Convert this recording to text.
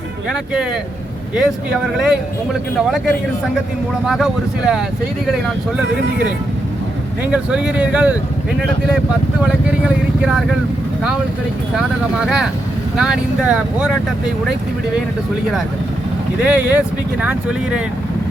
எனக்கு ஏஎஸ்பி அவர்களே, உங்களுக்கு இந்த வழக்கறிஞர் சங்கத்தின் மூலமாக ஒரு சில செய்திகளை நான் சொல்ல விரும்புகிறேன். நீங்கள் சொல்கிறீர்கள், என்னிடத்திலே 10 வழக்கறிஞர்கள் இருக்கிறார்கள், காவல்துறைக்கு சாதகமாக நான் இந்த போராட்டத்தை உடைத்து விடுவேன் என்று சொல்கிறார்கள். இதே ஏஎஸ்பிக்கு நான் சொல்கிறேன்.